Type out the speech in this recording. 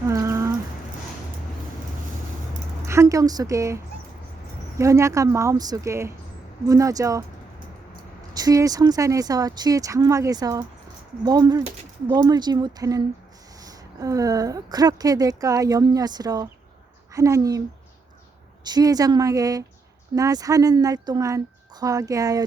환경 속에 연약한 마음 속에 무너져 주의 성산에서 주의 장막에서 머물지 못하는 그렇게 될까 염려스러 하나님, 주의 장막에 나 사는 날 동안 거하게 하여.